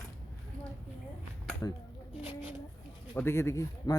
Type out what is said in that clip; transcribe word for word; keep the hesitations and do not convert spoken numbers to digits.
ও দেখি দেখি। মা।